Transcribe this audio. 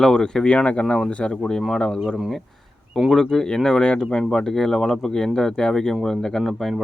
ஒரு ஹெவியான கண்ணாக வந்து சேரக்கூடிய மாடாக வந்து வருங்க. உங்களுக்கு என்ன விளையாட்டு பயன்பாட்டுக்கு இல்லை வளர்ப்புக்கு எந்த தேவைக்கு உங்களுக்கு இந்த கன்று பயன்படும்.